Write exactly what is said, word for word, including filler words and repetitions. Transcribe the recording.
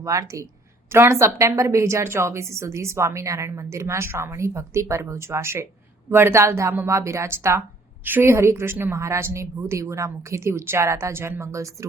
સોમવારથી ત્રણ સપ્ટેમ્બર બે હજાર ચોવીસ સુધી સ્વામિનારાયણ મંદિરમાં શ્રાવણી ભક્તિ પર્વ ઉજવાશે. વડતાલ ધામમાં બિરાજતા શ્રી હરિકૃષ્ણ મહારાજને ભૂદેવોના મુખેથી ઉચ્ચારાતા જનમંગલ.